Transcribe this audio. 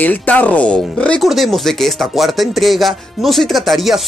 El Tarrón. Recordemos de que esta cuarta entrega no se trataría